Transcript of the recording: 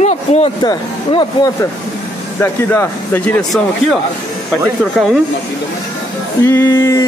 Uma ponta daqui da direção aqui, ó. Vai ter que trocar um. E